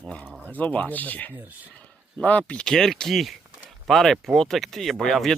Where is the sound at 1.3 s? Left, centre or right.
Right.